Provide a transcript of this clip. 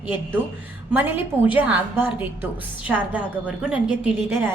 ಎದ್ದು ಮನೇಲಿ ಪೂಜೆ ಆಗಬಾರ್ದಿತ್ತು. ಶಾರದಾ ಆಗೋವರೆಗೂ ನನಗೆ ತಿಳಿದೆ.